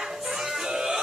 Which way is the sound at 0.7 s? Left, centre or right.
Right.